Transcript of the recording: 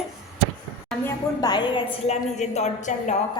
আমি এখন বাইরে গেছিলাম, নিজের দরজার লক।